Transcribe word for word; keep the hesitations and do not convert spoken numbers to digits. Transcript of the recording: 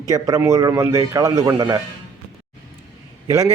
முக்கிய பிரமுகர்களும் வந்து கலந்து கொண்டனர். இலங்கை.